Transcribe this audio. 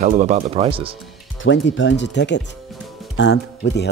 Tell them about the prices. £20 a ticket. And with the